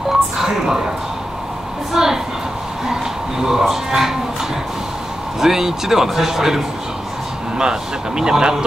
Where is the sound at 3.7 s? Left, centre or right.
Centre.